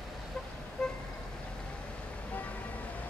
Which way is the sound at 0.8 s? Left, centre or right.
Centre.